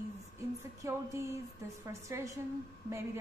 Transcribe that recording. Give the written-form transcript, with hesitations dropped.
Insecurities, this frustration, maybe.